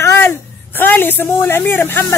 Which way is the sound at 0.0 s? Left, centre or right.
Left.